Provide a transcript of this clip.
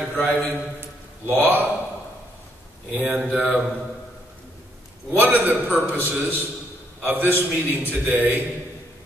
Driving law. And one of the purposes of this meeting today